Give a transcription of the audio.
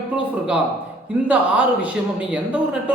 Proof இருக்கா? இந்த 6 விஷயமும் நீங்கள் எந்த ஒரு நெட்வொர்க்